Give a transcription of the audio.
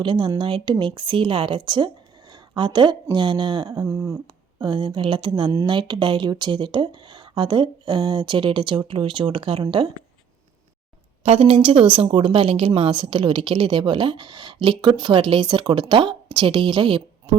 നന്നായിട്ട് മിക്സിയിൽ അരച്ച് അത് ഞാൻ വെള്ളത്തിൽ നന്നായിട്ട് ഡൈല്യൂട്ട് ചെയ്തിട്ട് അത് ചെടിയുടെ ചുവട്ടിൽ ഒഴിച്ചു കൊടുക്കാറുണ്ട്. 15 ദിവസം കൂടുമ്പോൾ അല്ലെങ്കിൽ മാസത്തിലൊരിക്കൽ ഇതേപോലെ ലിക്വിഡ് ഫെർട്ടിലൈസർ കൊടുത്താൽ ചെടിയിൽ എപ്പോഴും.